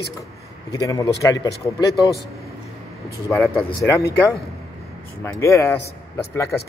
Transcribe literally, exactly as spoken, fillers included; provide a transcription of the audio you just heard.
Aquí tenemos los calipers completos, sus baratas de cerámica, sus mangueras, las placas.